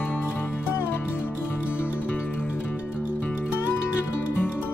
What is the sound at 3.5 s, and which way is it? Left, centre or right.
Music, left.